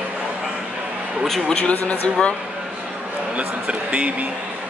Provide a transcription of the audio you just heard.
What you listening to, bro? I'm listening to the Baby.